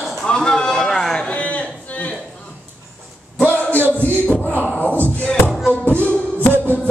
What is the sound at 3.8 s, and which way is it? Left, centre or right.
Music, right.